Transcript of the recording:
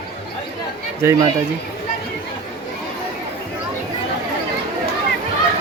જય માતાજી.